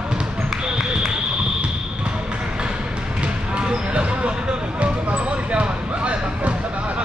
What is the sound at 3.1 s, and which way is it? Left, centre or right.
Basketball bounce, right.